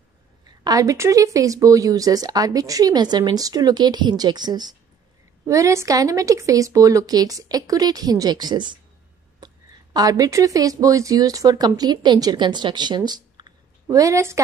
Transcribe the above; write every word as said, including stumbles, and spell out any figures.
Arbitrary facebow uses arbitrary measurements to locate hinge axis, whereas kinematic facebow locates accurate hinge axis. Arbitrary facebow is used for complete denture constructions, whereas